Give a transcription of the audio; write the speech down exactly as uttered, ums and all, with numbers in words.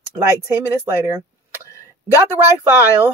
Like ten minutes later, got the right file.